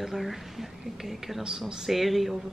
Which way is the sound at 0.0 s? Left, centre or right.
Centre.